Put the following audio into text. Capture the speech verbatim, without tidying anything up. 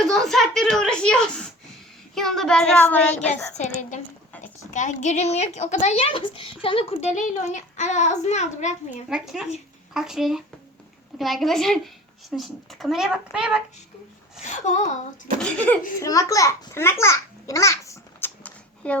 on saattir uğraşıyoruz. Yanımda Berra var Tesla'yı arkadaşlar. gösterelim. Bir dakika. Görünmüyor ki o kadar yer. Şu anda kurdeleyle oynuyor. Ağzını aldı, bırakmıyor. Bak şuna. Kalk şuraya. Bakın arkadaşlar. Şimdi, şimdi kameraya bak, kameraya bak. Oo, Tırnaklı, tırnaklı. Yürümez. Hello.